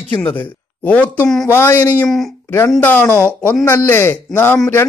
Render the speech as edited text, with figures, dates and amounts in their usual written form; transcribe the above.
ഓത്തും വായനയും രണ്ടാണോ ഒന്നല്ലേ? നാം